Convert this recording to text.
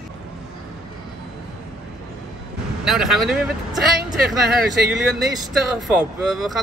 Nou, dan gaan we nu weer met de trein terug naar huis. En jullie nee, sterf op. We gaan.